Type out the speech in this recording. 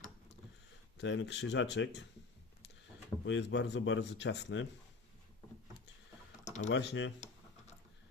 Ten krzyżaczek, bo jest bardzo, bardzo ciasny. A właśnie.